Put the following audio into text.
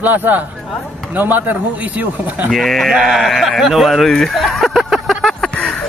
Plaza. No matter who is you. Yeah! No worries.